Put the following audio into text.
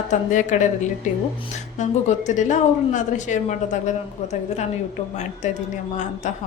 ತಂದೆಯ ಕಡೆ ರಿಲೇಟಿವು, ನನಗೂ ಗೊತ್ತಿರಲಿಲ್ಲ. ಅವ್ರನ್ನಾದರೆ ಶೇರ್ ಮಾಡೋದಾಗಲೇ ನನಗೆ ಗೊತ್ತಾಗಿದ್ದು, ನಾನು ಯೂಟ್ಯೂಬ್ ಮಾಡ್ತಾಯಿದ್ದೀನಿ ಅಮ್ಮ ಅಂತ.